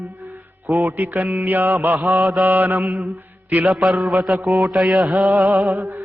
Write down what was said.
కోటికన్యా మహాదానం తిలపర్వతకోటయః.